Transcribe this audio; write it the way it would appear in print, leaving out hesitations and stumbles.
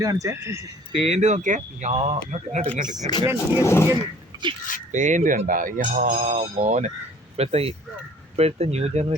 കാണിച്ചേ, പേന്റ് നോക്കിയേ. യാ, ഇങ്ങോട്ട് ഇങ്ങോട്ട് ഇങ്ങോട്ട് ഇങ്ങോട്ട്. പേന്റ് കണ്ടാ? യാ മോനെ, ഇപ്പോഴത്തെ ന്യൂ ജനറേഷൻ.